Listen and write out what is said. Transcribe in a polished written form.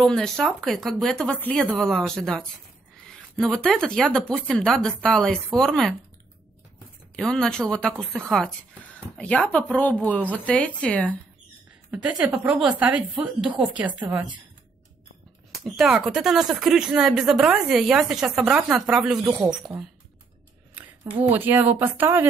Огромной шапкой, как бы этого следовало ожидать. Но вот этот я, допустим, да, достала из формы, и он начал вот так усыхать. Я попробую вот эти я попробую оставить в духовке остывать. Итак, вот это наше скрюченное безобразие я сейчас обратно отправлю в духовку. Вот, я его поставила.